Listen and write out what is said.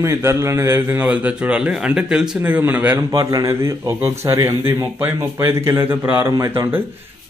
ఈ ధరలు అనేది ఏ విధంగా వెళ్తే చూడాలి. అంటే తెలిసిందిగా మన వేలంపాట్లు అనేది ఒక్కొక్కసారి 8:30, 35 కిలో అయితే ప్రారంభమవుతూ ఉంటాయి.